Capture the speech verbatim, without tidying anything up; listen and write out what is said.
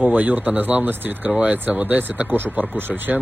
Юрта незламності відкривається в Одесі, також у парку Шевченка.